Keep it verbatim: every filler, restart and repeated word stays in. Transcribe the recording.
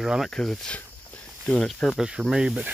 On it because it's doing its purpose for me, but.